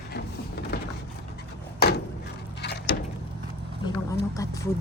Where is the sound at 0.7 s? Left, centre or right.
Left.